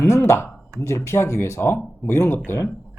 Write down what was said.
않는다. 문제를 피하기 위해서 뭐 이런 것들.